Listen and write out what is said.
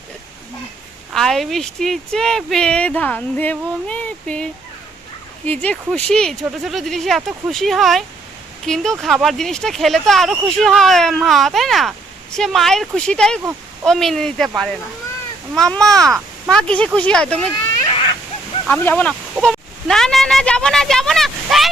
আয় বৃষ্টি চেপে ধান দেবো মেপে। কি যে খুশি, ছোট ছোট জিনিসে এত খুশি হয়, কিন্তু খাবার জিনিসটা খেলে তো আরো খুশি হয় মা, তাই না? সে মায়ের খুশিটাই ও মেনে নিতে পারে না। মাম্মা, মা কিসে খুশি হয় তুমি? আমি যাবো না। ও বাবা, না না না, যাবো না, যাবো না। এই।